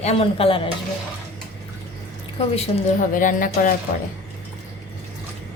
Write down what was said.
এমন কালার আসবে, খুবই সুন্দর হবে রান্না করার পরে।